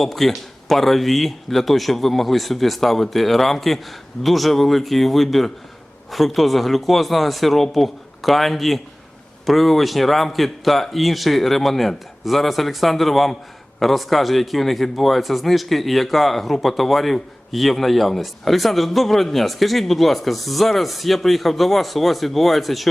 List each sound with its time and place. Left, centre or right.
0.0 s a man's voice: centre